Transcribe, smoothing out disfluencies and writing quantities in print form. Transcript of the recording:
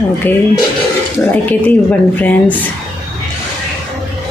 Okay, like అయితే ఇవ్వండి friends.